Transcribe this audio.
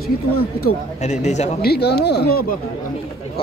Sige, ito nga, ikaw. Ay, di sa ako. Gi, gano. Ito nga ba?